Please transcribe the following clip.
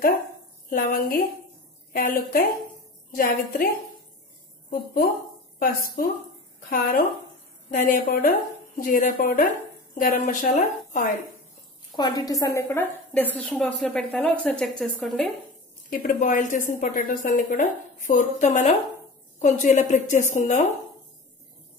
లవంగి, యాలుక్కాయ, జావిత్రి, ఉప్పు, పసుపు, కారం, ధనియా పౌడర్, జీరా powder, garam masala, oil. Quantities అన్ని కూడా డిస్క్రిప్షన్ బాక్స్ లో పెడతాను, ఒకసారి చెక్ చేసుకోండి. ఇప్పుడు బాయిల్ చేసిన పొటాటోస్ అన్ని కూడా ఫోర్క్ తో మనం కొంచెం ఇలా ప్రిక్ చేసుకుందాం.